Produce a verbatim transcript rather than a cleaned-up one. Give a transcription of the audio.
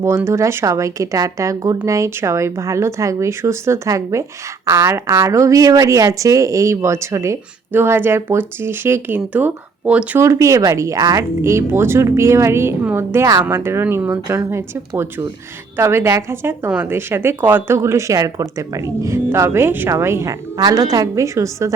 বন্ধুরা, সবাইকে tata, good night. সবাই ভালো থাকবে, সুস্থ থাকবে। আর আরও বিয়েবাড়ি আছে এই বছরে, দু হাজার পঁচিশে কিন্তু প্রচুর বিয়েবাড়ি। আর এই প্রচুর বিয়েবাড়ির মধ্যে আমাদেরও নিমন্ত্রণ হয়েছে প্রচুর। তবে দেখা যাক তোমাদের সাথে কতগুলো শেয়ার করতে পারি। তবে সবাই হ্যাঁ ভালো থাকবে, সুস্থ।